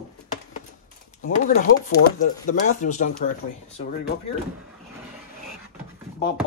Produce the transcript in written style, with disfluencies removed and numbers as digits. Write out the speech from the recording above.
And what we're going to hope for, that the math was done correctly. So we're going to go up here. Bump,